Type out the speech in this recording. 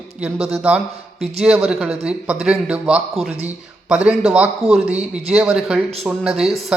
என்பதுதான் விஜய் அவர்களது 12 வாக்குறுதி. 12 வாக்குறுதி விஜய் அவர்கள் சொன்னது.